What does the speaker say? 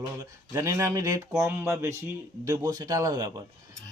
হবে। জানি না আমি রেট কম বা বেশি দেবো, সেটা আলাদা ব্যাপার।